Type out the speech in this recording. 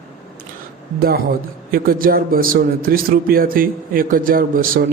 દાહોદ 1230 રૂપિયાથી 1200.